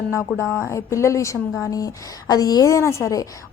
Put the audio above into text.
కూడా పిల్లల విషయం కానీ అది ఏదైనా సరే.